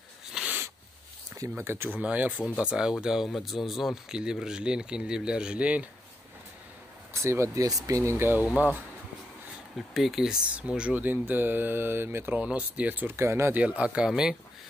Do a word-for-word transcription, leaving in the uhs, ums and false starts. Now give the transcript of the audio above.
كما كتشوف معايا الفوندات عاوده هما تزونزون، كاين اللي بالرجلين كاين اللي بلا رجلين. قصيبات ديال spinning هما، البيكيس موجودين المترونوس ديال تركانا ديال اكامي.